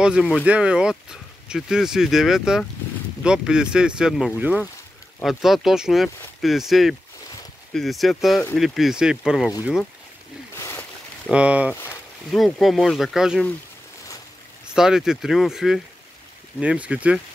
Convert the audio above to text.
Този модел е от 49-та до 57 година, а това точно е 50-та или 51 година. Друго, какво може да кажем? Старите триумфи, немските.